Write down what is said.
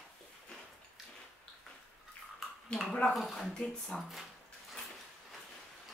No, proprio la croccantezza.